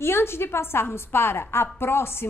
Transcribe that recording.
E antes de passarmos para a próxima